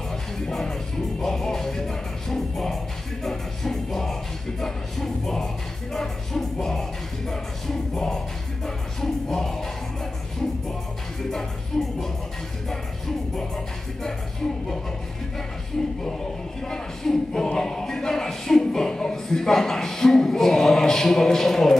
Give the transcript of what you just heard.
Se tá na chuva, se tá na chuva, se tá na chuva, se tá na chuva, se tá na chuva, se tá na chuva, se tá na chuva, se tá na chuva, se tá na chuva, se tá na chuva, se tá na chuva, se tá na chuva, se tá na chuva, se tá na chuva, se tá na chuva, deixa molhar.